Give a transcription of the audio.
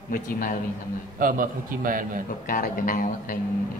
មើល Gmail វិញតាម មើលក្នុង Gmail មែន។ មើលការរចនាមកក្រែង។